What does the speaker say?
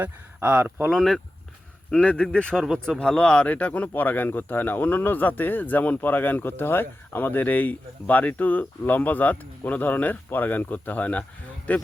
আর ফলনের দিক দিয়ে সর্বোচ্চ ভালো। আর এটা কোনো পরাগায়ন করতে হয় না। অন্যান্য জাতে যেমন পরাগায়ন করতে হয়, আমাদের এই বাড়িটু লম্বা জাত কোনো ধরনের পরাগায়ন করতে হয় না। তো।